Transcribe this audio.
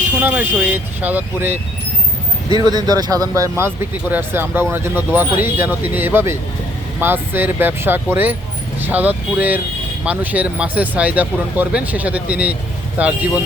সুনামের সহিত শাহজাদপুরে দীর্ঘদিন ধরে শাহজাহান ভাই মাছ বিক্রি করে আসছে। আমরা ওনার জন্য দোয়া করি যেন তিনি এভাবে মাছের ব্যবসা করে শাহজাদপুরের মানুষের মাছের চাহিদা পূরণ করবেন, সে সাথে তিনি তার জীবন।